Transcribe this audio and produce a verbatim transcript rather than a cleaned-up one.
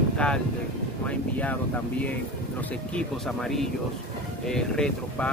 Alcalde nos ha enviado también los equipos amarillos eh, retro.